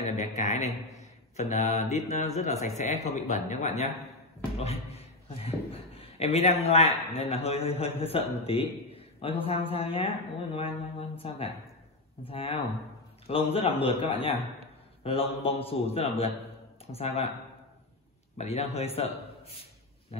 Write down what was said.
Là bé cái này, phần đít nó rất là sạch sẽ, không bị bẩn nhé các bạn nhé. Rồi. Em mới đang lạ nên là hơi sợ một tí. Ôi không sao, không sao nhá. Ôi ngoan ngoan ngoan, không sao cả, không sao. Lông rất là mượt các bạn nhá, lông bông xù rất là mượt, không sao các bạn. Bạn ấy đang hơi sợ. Đấy.